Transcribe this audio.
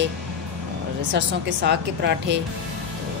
और सरसों के साग के पराठे। तो।